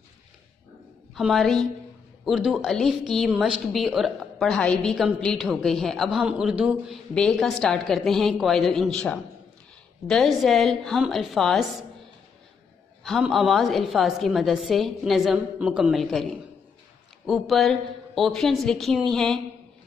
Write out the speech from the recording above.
हमारी उर्दू अलिफ़ की मश्क भी और पढ़ाई भी कंप्लीट हो गई है। अब हम उर्दू बे का स्टार्ट करते हैं, क़वायद इंशा। दर्ज ज़ैल हम आवाज़ अल्फाज की मदद से नज़म मुकम्मल करें। ऊपर ऑप्शंस लिखी हुई हैं।